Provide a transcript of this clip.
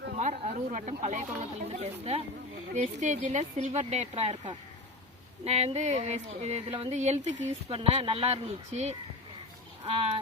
குமார், அரூர் வட்டம் பழைய கொங்கத்துலேருந்து பேசுகிறேன். வெஸ்டேஜில் சில்வர் டேட்டராக இருக்கேன். நான் வந்து இதில் வந்து ஹெல்த்துக்கு யூஸ் பண்ணேன், நல்லா இருந்துச்சு.